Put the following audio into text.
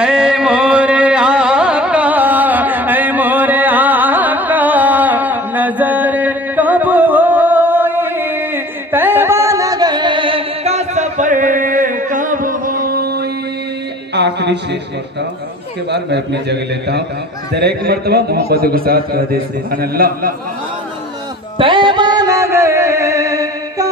ऐ मोरे आका, ऐ मोरे आका, नजर कब होई, तैबा नगर का सफर कब होई। आखिरी शेर पढ़ता हूँ, उसके बाद मैं अपनी जगह लेता हूँ। जरा एक मर्तबा मोहब्बत के साथ कह दे सुभान अल्लाह। तैबा नगर।